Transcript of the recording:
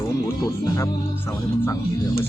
หมูตุ๋นนะครับเสาร์นี้ผมสั่งมีเหลืองไป